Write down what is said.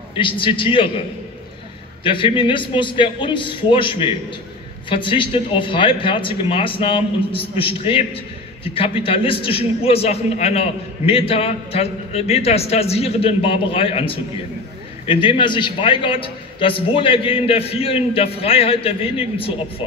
Ich zitiere: Der Feminismus, der uns vorschwebt, verzichtet auf halbherzige Maßnahmen und ist bestrebt, die kapitalistischen Ursachen einer metastasierenden Barbarei anzugehen, indem er sich weigert, das Wohlergehen der vielen der Freiheit der wenigen zu opfern.